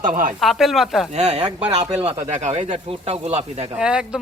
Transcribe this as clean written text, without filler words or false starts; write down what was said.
ভাই। আপেল মাথা। হ্যাঁ, একবার আপেল মাথা দেখাও, এই যে ঠোঁটটাও গোলাপি দেখাও। একদম।